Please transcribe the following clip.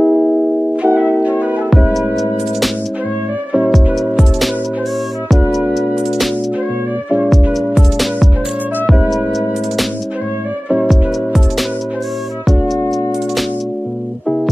(no speech)